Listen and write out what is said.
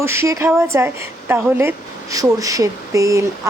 বসিয়ে খাওয়া যায় তাহলে সর্ষের তেল।